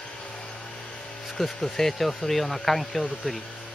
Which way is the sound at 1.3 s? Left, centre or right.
Centre.